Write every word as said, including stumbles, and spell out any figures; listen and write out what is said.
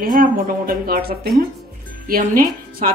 है, आप मोटा मोटा भी काट सकते हैं। ये हमने सात।